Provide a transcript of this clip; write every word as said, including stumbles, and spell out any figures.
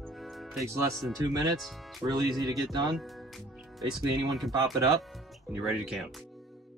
Takes less than two minutes. It's real easy to get done. Basically anyone can pop it up and you're ready to camp.